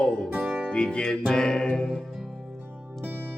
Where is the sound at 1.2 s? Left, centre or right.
Centre.